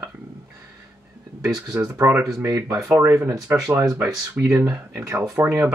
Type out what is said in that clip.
It basically says the product is made by Fjällräven and Specialized by Sweden and California.